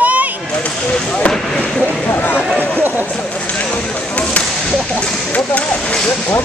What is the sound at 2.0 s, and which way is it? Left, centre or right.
Speech, left.